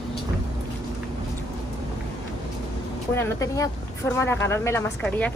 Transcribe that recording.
Bueno, no tenía forma de agarrarme la mascarilla.